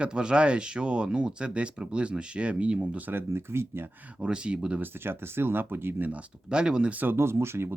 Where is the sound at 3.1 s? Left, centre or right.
Right.